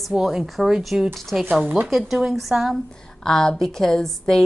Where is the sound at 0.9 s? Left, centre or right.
Centre.